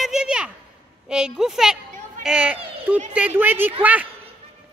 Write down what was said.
Via, via. E i gufe, tutte e due di qua.